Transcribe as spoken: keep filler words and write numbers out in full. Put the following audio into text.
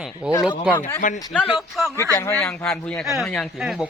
โอ้ลบกล้อง มัน แล้วลบกล้อง คือจังเขายางผ่านผู้ใหญ่กับเขายางสิเขาบ